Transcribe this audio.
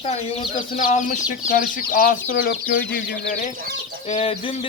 Tane yumurtasını almıştık. Karışık astrolop köy civcivleri. Dün bir